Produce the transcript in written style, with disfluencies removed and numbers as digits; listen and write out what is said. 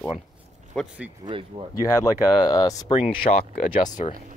One. What seat to raise what? You had like a spring shock adjuster.